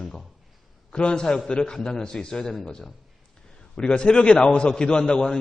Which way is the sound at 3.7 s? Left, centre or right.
Left.